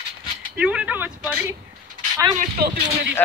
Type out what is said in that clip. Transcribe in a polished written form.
You want to know what's funny? I almost fell through one of these.